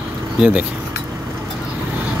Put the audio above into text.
ये देखें।